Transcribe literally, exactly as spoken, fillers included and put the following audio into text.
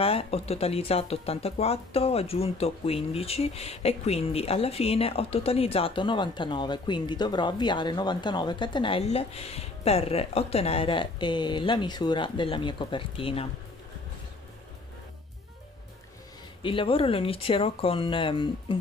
Ho totalizzato ottantaquattro, ho aggiunto quindici e quindi alla fine ho totalizzato novantanove, quindi dovrò avviare novantanove catenelle per ottenere eh, la misura della mia copertina. Il lavoro lo inizierò con ehm, un